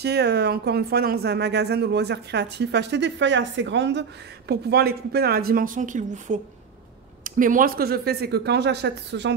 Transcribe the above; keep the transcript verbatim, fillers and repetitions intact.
Euh, encore une fois, dans un magasin de loisirs créatifs. Achetez des feuilles assez grandes pour pouvoir les couper dans la dimension qu'il vous faut. Mais moi, ce que je fais, c'est que quand j'achète ce genre